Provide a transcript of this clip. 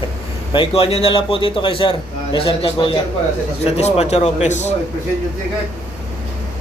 Paikuha nyo na lang po dito kay sir. Kay Sir Kagoya. Sa dispatcher office. Sabi mo, i-present yung ticket.